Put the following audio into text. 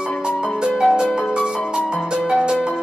(no speech)